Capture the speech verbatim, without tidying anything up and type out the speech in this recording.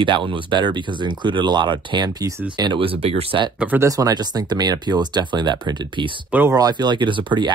That one was better because it included a lot of tan pieces and it was a bigger set. But for this one, I just think the main appeal is definitely that printed piece. But overall, I feel like it is a pretty